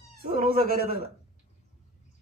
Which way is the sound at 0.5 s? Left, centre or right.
Right.